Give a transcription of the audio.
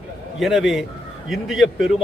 எனவே இந்திய.